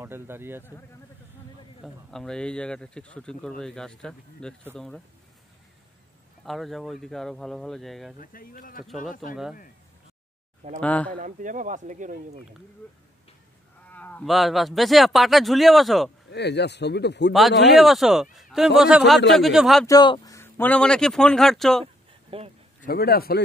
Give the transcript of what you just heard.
Model দাঁড়িয়ে আছে। আমরা এই জায়গাটা ঠিক শুটিং করবো, এই গাছটা দেখছো তোমরা। আরও যাবো ওইদিকে, আরও ভালো ভালো জায়গা আছে। তো চলো তোমরা। হ্যাঁ বাস বাস, বেশি পাটা ঝুলিয়ে বসো, পা ঝুলিয়ে বসো। তুমি বসে ভাবছো, কিছু ভাবছো মনে মনে, কি ফোন ঘাটছো? ছবিটা।